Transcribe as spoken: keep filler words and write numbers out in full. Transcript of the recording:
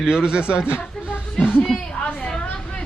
Biliyoruz ya zaten. Şey, astronot.